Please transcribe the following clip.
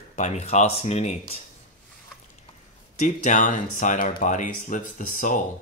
by Michal Snunit. Deep down inside our bodies lives the soul.